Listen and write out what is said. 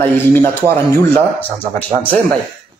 Éliminatoire ny olona zany zavatra zany. Zay ndray.